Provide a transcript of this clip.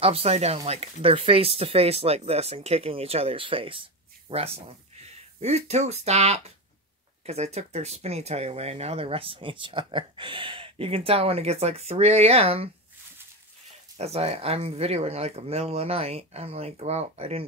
Upside down, like they're face to face like this and kicking each other's face. Wrestling. You two stop. Because I took their spinny toy away and now they're wrestling each other. You can tell when it gets like 3 a.m. That's why I'm videoing like the middle of the night. I'm like, well, I didn't